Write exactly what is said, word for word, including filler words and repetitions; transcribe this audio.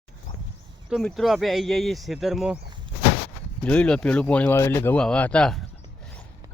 તો મિત્રો, આપણે આવી જઈએ ખેતરમાં. જોઈ લો, પેલું પાણી વાળું એટલે ઘઉં આવા હતા.